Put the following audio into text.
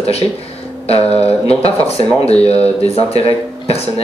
Attachés, n'ont pas forcément des intérêts personnels.